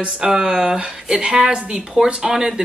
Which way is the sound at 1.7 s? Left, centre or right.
Centre.